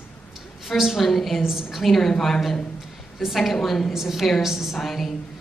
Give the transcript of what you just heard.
The first one is a cleaner environment. The second one is a fairer society.